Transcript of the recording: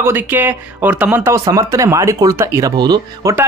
ಆಗೋದಕ್ಕೆ ಅವ್ರು ತಮ್ಮನ್ನು ತಾವು ಸಮರ್ಥನೆ ಮಾಡಿಕೊಳ್ತಾ ಇರಬಹುದು. ಒಟ್ಟಾರೆ.